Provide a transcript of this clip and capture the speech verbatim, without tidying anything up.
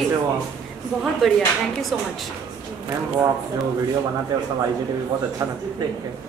कैसे हो आप? बहुत बढ़िया, thank you so much. Ma'am, वो आप जो वीडियो बनाते हो सब आई G T V बहुत अच्छा लगता है देख के।